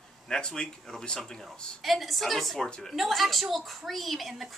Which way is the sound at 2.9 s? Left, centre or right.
Centre.